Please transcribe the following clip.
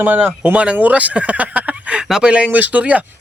Naman na human ang oras. Napay laing mo istorya.